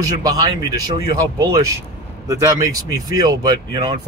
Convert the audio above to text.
Behind me to show you how bullish that makes me feel. But, you know,